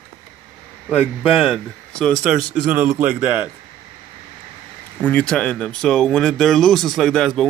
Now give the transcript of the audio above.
like bend. So it's gonna look like that when you tighten them. So when they're loose, it's like that, but